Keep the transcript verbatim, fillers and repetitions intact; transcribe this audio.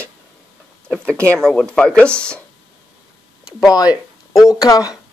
If the camera would focus, by Orca.